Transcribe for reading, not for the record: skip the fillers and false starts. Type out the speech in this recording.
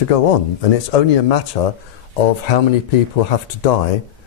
To go on, and it's only a matter of how many people have to die.